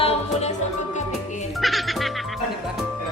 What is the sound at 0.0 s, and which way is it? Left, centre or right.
Music, left.